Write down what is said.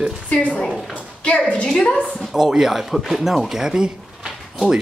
Seriously. Garrett, did you do this? Oh yeah, I put, no, Gabby. Holy.